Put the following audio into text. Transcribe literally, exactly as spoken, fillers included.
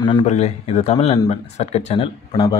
நண்பர்களே, இது தமிழ் நண்பன் சர்க்கட் சேனல். இப்போ நான்.